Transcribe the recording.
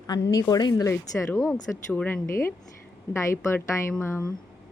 అన్నీ కూడా ఇందులో ఇచ్చారు. ఒకసారి చూడండి. Diaper time.